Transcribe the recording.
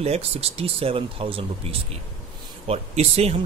2,67,000 rupees की, और इसे हम